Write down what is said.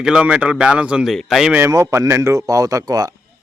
కిలోమీటర్ల బ్యాలెన్స్ ఉంది. టైం ఏమో 12 పావు తక్కువ.